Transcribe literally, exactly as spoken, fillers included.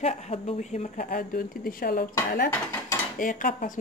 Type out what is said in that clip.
Hadba wixii markaa aada doontid, insha Allahu tacaala, qaabkaas.